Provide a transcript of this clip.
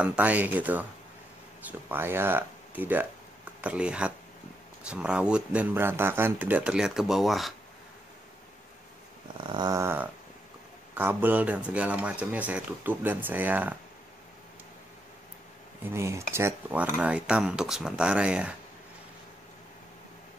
Lantai gitu, supaya tidak terlihat semrawut dan berantakan, tidak terlihat ke bawah. Kabel dan segala macamnya saya tutup dan saya ini cat warna hitam untuk sementara ya.